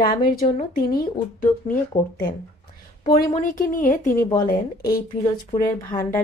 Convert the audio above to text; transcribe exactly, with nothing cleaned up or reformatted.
গ্রামের জন্য তিনি উদ্যোগ নিয়ে করতেন। পরীমনিকে নিয়ে তিনি বলেন, এই পিরোজপুরের ভান্ডার।